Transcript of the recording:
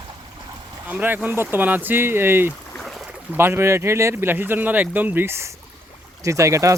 আমরা এখন বর্তমান আছি এই বাঁশবাড়িয়া ট্রেলের বিলাসী ঝর্ণার একদম ব্রিক্স যে জায়গাটা।